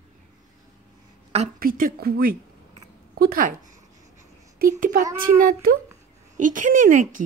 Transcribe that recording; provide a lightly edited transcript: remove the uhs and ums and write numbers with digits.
আপ্পিটা কই? কোথায়? দেখতে পাচ্ছি না তো। এখানে নাকি?